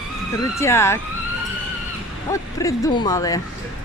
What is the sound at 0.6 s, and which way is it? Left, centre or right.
Speech, centre.